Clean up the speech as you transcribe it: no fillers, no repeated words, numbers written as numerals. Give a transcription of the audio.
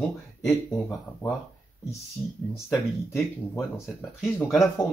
Et on va avoir ici une stabilité qu'on voit dans cette matrice. Donc à la fois on